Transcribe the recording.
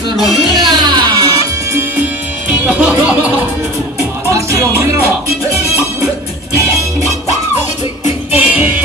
ルナ。私を見ろ。